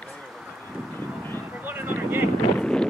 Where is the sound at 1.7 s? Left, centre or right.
Right.